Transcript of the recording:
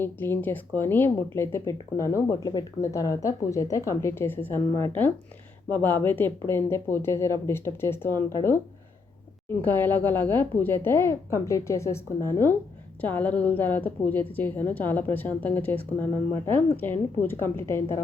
Clean చేసుకొని బొట్లు అయితే పెట్టుకున్నాను. బొట్లు పెట్టుకున్న తర్వాత పూజ అయితే కంప్లీట్ చేసేసాను అనమాట. మా బాబు అయితే ఎప్పుడైతే పూజ చేసేటప్పుడు డిస్టర్బ్ చేస్తూ ఉంటాడు. ఇంకా ఎలాగోలాగా పూజ అయితే కంప్లీట్ చేసేసుకున్నాను. చాలా రోజుల తర్వాత పూజ అయితే చేశాను. చాలా ప్రశాంతంగా చేసుకున్నాను అనమాట. అండ్ పూజ కంప్లీట్ అయిన తర్వాత.